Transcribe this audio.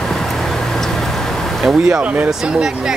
And we out, man. It's a movement.